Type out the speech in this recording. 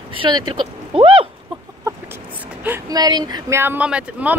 W środek tylko... Merin, miałam moment.